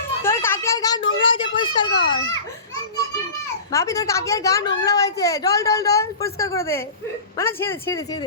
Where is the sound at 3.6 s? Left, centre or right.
Centre.